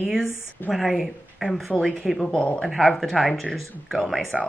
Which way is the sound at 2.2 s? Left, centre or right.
Centre.